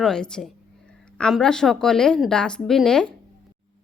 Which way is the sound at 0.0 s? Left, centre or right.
Centre.